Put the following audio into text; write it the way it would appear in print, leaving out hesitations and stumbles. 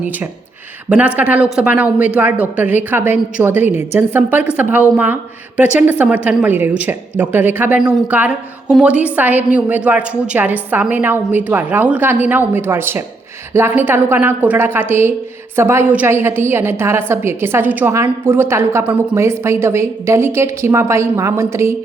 છે. બનાસકાંઠા લોકસભાના ઉમેદવાર ડોક્ટર રેખાબેન ચૌધરીને જનસંપર્ક સભાઓમાં પ્રચંડ સમર્થન મળી રહ્યું છે. ડોક્ટર રેખાબેનનો હુંકાર, હું મોદી સાહેબની ઉમેદવાર છું, જ્યારે સામેના ઉમેદવાર રાહુલ ગાંધીના ઉમેદવાર છે. લાખણી તાલુકાના કોટડા ખાતે સભા યોજાઈ હતી અને ધારાસભ્ય કેશાજી ચૌહાણ, પૂર્વ તાલુકા પ્રમુખ મહેશભાઈ દવે, ડેલિગેટ ખીમાભાઈ, મહામંત્રી.